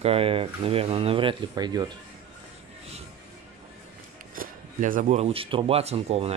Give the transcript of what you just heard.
Такая, наверное, навряд ли пойдет. Для забора лучше труба оцинкованная.